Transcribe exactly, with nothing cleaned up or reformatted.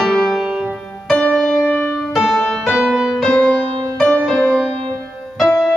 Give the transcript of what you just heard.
(no speech)